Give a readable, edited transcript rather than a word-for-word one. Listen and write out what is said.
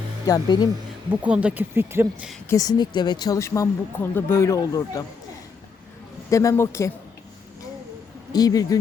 Yani benim bu konudaki fikrim kesinlikle ve çalışmam bu konuda böyle olurdu. Demem o ki iyi bir gün.